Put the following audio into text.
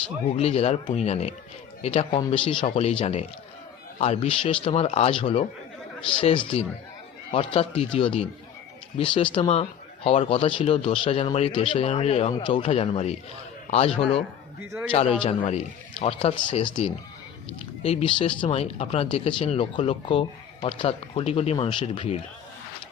হুগলি জেলার পুইনানে। এটা কম বেশি সকলেই জানে। আর বিশ্ব ইজতেমার আজ হলো শেষ দিন, অর্থাৎ তৃতীয় দিন। বিশ্ব ইজতেমা হওয়ার কথা ছিল 2রা জানুয়ারি, 3রা জানুয়ারি এবং 4ঠা জানুয়ারি। আজ হলো 4ই জানুয়ারি, অর্থাৎ শেষ দিন। এই বিশ্ব ইজতেমায় আপনারা দেখেছেন লক্ষ লক্ষ, অর্থাৎ কোটি কোটি মানুষের ভিড়।